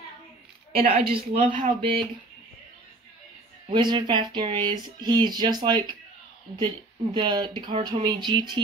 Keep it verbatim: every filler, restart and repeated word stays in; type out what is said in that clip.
And I just love how big Wizard Fafnir is. He's just like the the Takara Tomy G T.